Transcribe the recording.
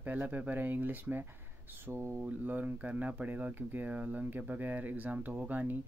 पहला पेपर है इंग्लिश में, सो लर्न करना पड़ेगा क्योंकि लर्न के बगैर एग्ज़ाम तो होगा नहीं।